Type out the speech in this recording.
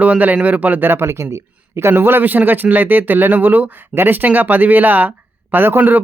380 రూపాయలు ధర పలికింది. ఇక నువ్వుల విషయానికి వచ్చినట్లయితే తెల్ల నువ్వులు గరిష్టంగా 10,011.